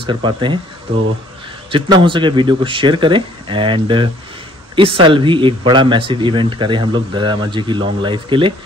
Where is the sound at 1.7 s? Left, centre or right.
Centre.